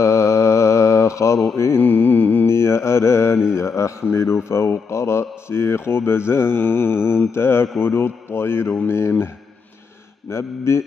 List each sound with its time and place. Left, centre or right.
0.0 s mantra: left
1.8 s music: left
2.4 s speech: left
10.3 s speech: left